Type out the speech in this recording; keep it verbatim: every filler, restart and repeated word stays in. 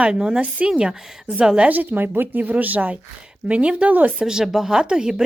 Насіння залежить майбутній врожай. Мені вдалося вже багато гібридів.